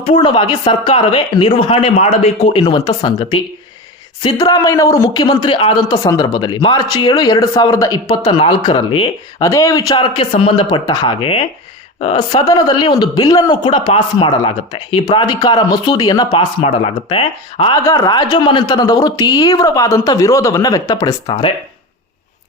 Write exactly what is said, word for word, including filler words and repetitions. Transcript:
ಸಂಪೂರ್ಣವಾಗಿ ಸರ್ಕಾರವೇ ನಿರ್ವಹಣೆ ಮಾಡಬೇಕು ಎನ್ನುವಂಥ ಸಂಗತಿ. ಸಿದ್ದರಾಮಯ್ಯನವರು ಮುಖ್ಯಮಂತ್ರಿ ಆದಂಥ ಸಂದರ್ಭದಲ್ಲಿ ಮಾರ್ಚ್ ಏಳು ಎರಡು ಸಾವಿರದ ಇಪ್ಪತ್ತ ನಾಲ್ಕರಲ್ಲಿ ಅದೇ ವಿಚಾರಕ್ಕೆ ಸಂಬಂಧಪಟ್ಟ ಹಾಗೆ ಆ, ಸದನದಲ್ಲಿ ಒಂದು ಬಿಲ್ಲನ್ನು ಕೂಡ ಪಾಸ್ ಮಾಡಲಾಗುತ್ತೆ. ಈ ಪ್ರಾಧಿಕಾರ ಮಸೂದೆಯನ್ನು ಪಾಸ್ ಮಾಡಲಾಗುತ್ತೆ. ಆಗ ರಾಜಮನೆತನದವರು ತೀವ್ರವಾದಂಥ ವಿರೋಧವನ್ನು ವ್ಯಕ್ತಪಡಿಸ್ತಾರೆ.